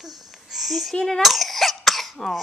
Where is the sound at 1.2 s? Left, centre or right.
Centre.